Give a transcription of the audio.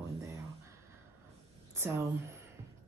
In there. So.